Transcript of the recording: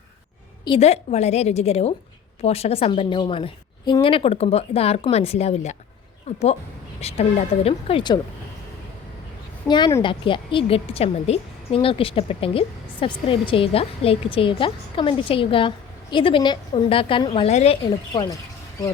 ഇത് വളരെ രുചികരവും പോഷകസമ്പന്നവുമാണ്. ഇങ്ങനെ കൊടുക്കുമ്പോൾ ഇതാർക്കും മനസ്സിലാവില്ല. അപ്പോൾ ഇഷ്ടമില്ലാത്തവരും കഴിച്ചോളും. ഞാനുണ്ടാക്കിയ ഈ ഗട്ടി ചമ്മന്തി നിങ്ങൾക്കിഷ്ടപ്പെട്ടെങ്കിൽ സബ്സ്ക്രൈബ് ചെയ്യുക, ലൈക്ക് ചെയ്യുക, കമൻറ്റ് ചെയ്യുക. ഇത് പിന്നെ ഉണ്ടാക്കാൻ വളരെ എളുപ്പമാണ്.